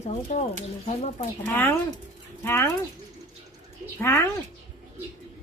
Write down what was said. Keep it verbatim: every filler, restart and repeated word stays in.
สองโต้มันค่อยมาปล่อย ถัง ถัง ถัง